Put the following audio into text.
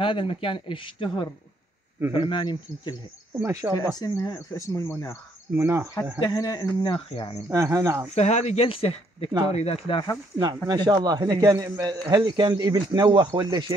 هذا المكان اشتهر في عمان يمكن كلها. وما شاء الله. في اسمه المناخ. المناخ. حتى هنا المناخ يعني. نعم. فهذه جلسة دكتور. نعم. إذا تلاحظ. نعم ما شاء الله. هنا كان، هل كان الإبل تنوخ ولا شيء؟